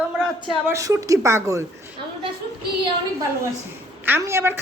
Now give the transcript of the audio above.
তোমরা হচ্ছে আবার শুটকি পাগল। আমরা শুটকি অনেক ভালোবাসি। আমি আবার।